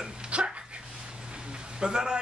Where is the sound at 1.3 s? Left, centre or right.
Right.